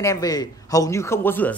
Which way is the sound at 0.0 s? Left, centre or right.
Centre.